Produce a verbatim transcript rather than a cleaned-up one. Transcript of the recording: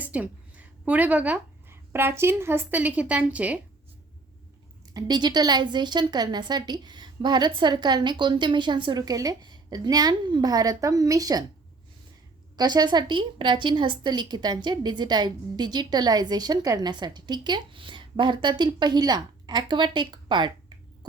System. पुढे बघा, प्राचीन हस्तलिखितांचे डिजिटलायझेशन करण्यासाठी भारत सरकारने कोणते मिशन सुरू केले? ज्ञान भारतम मिशन. कशासाठी? प्राचीन हस्तलिखितांचे डिजिटाय डिजिटलायझेशन करण्यासाठी. ठीक आहे. भारतातील पहिला ॲक्वाटेक पार्क.